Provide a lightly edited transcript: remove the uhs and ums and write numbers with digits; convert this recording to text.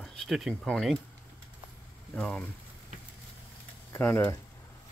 Stitching pony. Kind of.